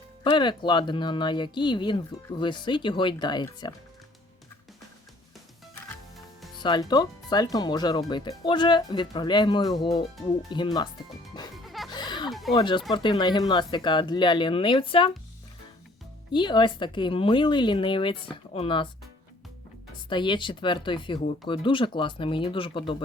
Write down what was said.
Перекладина, на якій він висить і гойдається. Сальто, сальто може робити. Отже, відправляємо його у гімнастику. Отже, спортивна гімнастика для лінивця. І ось такий милий лінивець у нас стає четвертою фігуркою. Дуже класний, мені дуже подобається.